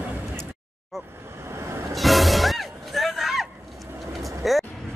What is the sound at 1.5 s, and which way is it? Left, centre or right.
Vehicle, right.